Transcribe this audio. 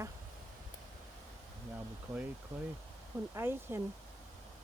Ja, aber koi, koi. Und Eichen.